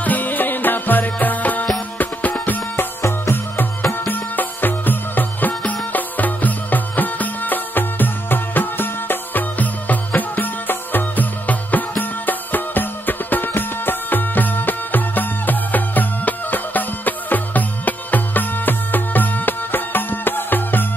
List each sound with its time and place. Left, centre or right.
0.0 s music: left
2.7 s music: left
4.1 s music: left
5.5 s music: left
5.9 s music: left